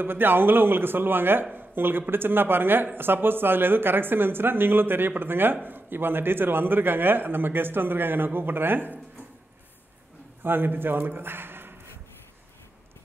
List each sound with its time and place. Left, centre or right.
0.0 s speech: right
10.4 s speech: right